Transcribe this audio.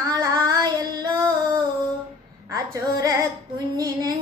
നാളായല്ലോ, ആ ചോര കുഞ്ഞിനെ.